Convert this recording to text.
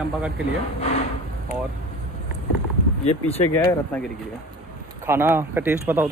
अम्बाघाट के लिए और ये पीछे गया है रत्नागिरी के लिए। खाना का टेस्ट पता होता।